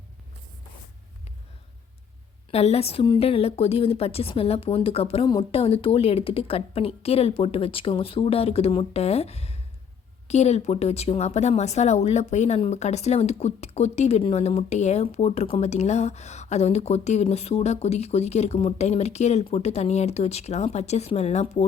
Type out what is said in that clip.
நல்லா சுண்ட நல்லா கொதி வந்து பச்சை ஸ்மெல்லாம் போனதுக்கப்புறம் முட்டை வந்து தோல் எடுத்துகிட்டு கட் பண்ணி கீரல் போட்டு வச்சுக்கோங்க. சூடாக இருக்குது முட்டை, கீரல் போட்டு வச்சுக்கோங்க. அப்போ தான் மசாலா உள்ளே போய் நம்ம கடைசியில் வந்து கொத்தி விடணும். அந்த முட்டையை போட்டிருக்கோம் பார்த்தீங்களா, அதை வந்து கொத்தி விடணும். சூடாக கொதிக்க கொதிக்க இருக்க முட்டை இந்த மாதிரி கீரல் போட்டு தனியாக எடுத்து வச்சுக்கலாம். பச்சை ஸ்மெல்லாம்.